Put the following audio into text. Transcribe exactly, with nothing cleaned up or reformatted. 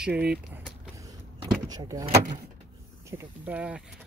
Shape. Go check out, check out the back.